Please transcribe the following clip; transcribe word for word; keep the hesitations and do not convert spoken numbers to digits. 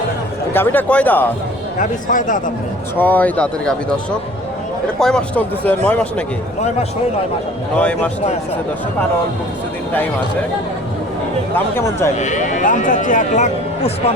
গাভীটা কয় দাঁত? গাভি ছয় দাঁত আপনি। ছয় দাঁতের গাভী দর্শক। এটা কয় মাস চলতেছে? নয় মাস নাকি? নয় মাস হয়ে নয় মাস। নয় মাস চলতেছে দর্শক, আরো অল্প কিছুদিন টাইম আছে। দাম কেমন চাইলে? দাম চাচ্ছি এক লাখ পঁচপান্ন।